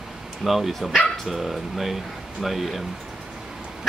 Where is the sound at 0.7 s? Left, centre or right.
Centre.